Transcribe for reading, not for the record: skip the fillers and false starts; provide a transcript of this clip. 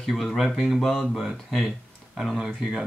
He was rapping about, but hey, I don't know if he got.